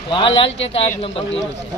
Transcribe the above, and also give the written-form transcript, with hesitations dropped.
હાલ હાલ કે 8 નંબર કર્યું છે.